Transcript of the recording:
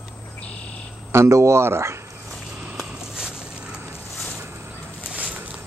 Underwater.